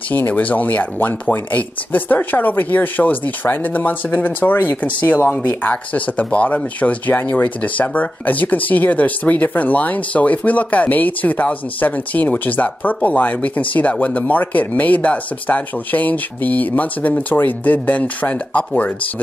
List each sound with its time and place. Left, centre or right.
0.1 s speech: left